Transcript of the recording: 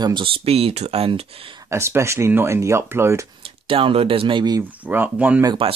Terms of speed, and especially not in the upload. Download, there's maybe 1 megabyte.